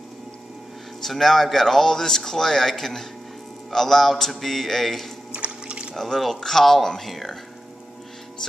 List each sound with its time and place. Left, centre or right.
1.0 s speech: centre
5.3 s water: right
5.9 s speech: centre